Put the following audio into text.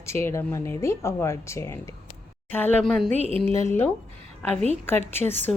చేయడం అనేది అవాయిడ్ చేయండి. చాలామంది ఇళ్ళల్లో అవి కట్ చేస్తూ.